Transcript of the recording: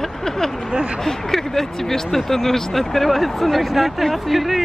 Да. Когда тебе что-то нужно, открываются нужные пути.